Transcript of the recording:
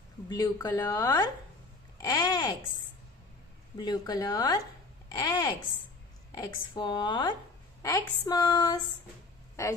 Blue color X. Blue color X. X for Xmas.